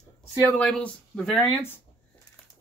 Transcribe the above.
See how the labels, the variants?